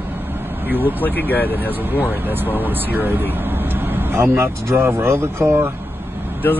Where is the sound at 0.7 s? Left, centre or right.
Right.